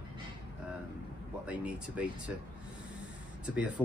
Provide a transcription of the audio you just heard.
What they need to be to be a full